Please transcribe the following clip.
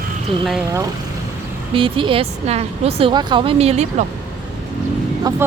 ถึงแล้ว BTS นะ รู้สึกว่าเขาไม่มีลิฟต์หรอกน้องเฟิ